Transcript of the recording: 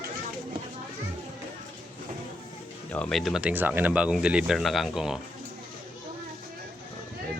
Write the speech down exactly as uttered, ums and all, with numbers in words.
Oh, may dumating sa akin na bagong deliver na kangkong, oh. May